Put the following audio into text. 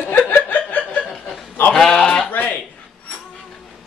I'll be Ray.